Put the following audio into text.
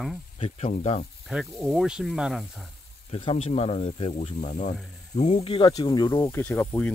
100평당 150만 원 선. 130만 원에 150만 원. 네. 여기가 지금 요렇게 제가 보이는.